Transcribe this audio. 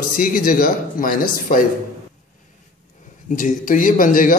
सी की जगह -5 हो जी, तो ये बन जाएगा।